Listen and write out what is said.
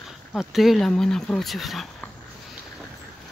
Отель, а мы напротив там.